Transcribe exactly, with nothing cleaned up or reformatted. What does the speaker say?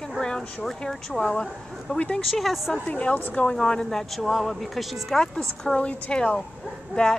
And brown short hair Chihuahua, but we think she has something else going on in that Chihuahua because she's got this curly tail that